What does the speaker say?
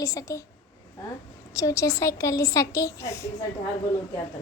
साठी. हा? चिवच्या सायकलीसाठी. सायकलीसाठी हार बनवते आता.